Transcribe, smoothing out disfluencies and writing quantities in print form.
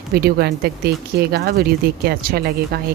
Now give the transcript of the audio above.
Video को and तक देखिएगा, वीडियो देख के अच्छा लगेगा।